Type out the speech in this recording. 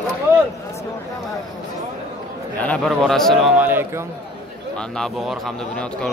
Yana bir bor assalomu alaykum. Mana Navbahor hamda Bunyodkor.